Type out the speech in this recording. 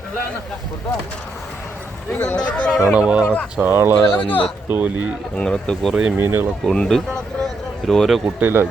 കണവ, ചാള, നെത്തോലി അങ്ങനത്തെ കുറേ മീനുകളൊക്കെ ഉണ്ട്. ഓരോ കുട്ടയിലാക്കി.